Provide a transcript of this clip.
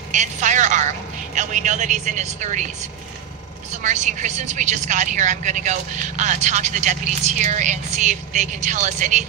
And firearm, and we know that he's in his 30s. So Marcy and Chris, since we just got here, I'm going to go talk to the deputies here and see if they can tell us anything.